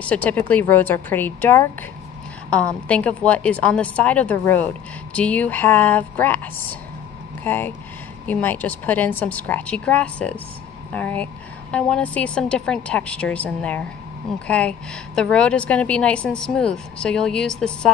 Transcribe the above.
So typically roads are pretty dark. Think of what is on the side of the road. Do you have grass? Okay, you might just put in some scratchy grasses. All right, I want to see some different textures in there. Okay, the road is going to be nice and smooth, so you'll use the